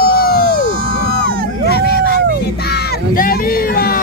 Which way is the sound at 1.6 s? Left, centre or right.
Left.